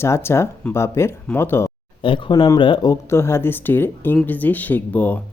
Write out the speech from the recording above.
চাচা বাপের মতো। এখন আমরা উক্ত হাদিসটির ইংরেজি শিখব।